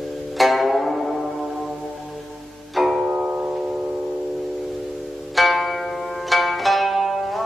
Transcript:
(no speech)